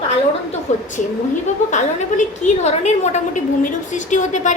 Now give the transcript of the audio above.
আলোড়ন তো হচ্ছে, মহিব্যাপক আলোড়নের ফলে কী ধরনের মোটামুটি ভূমিরূপ সৃষ্টি হতে পারে?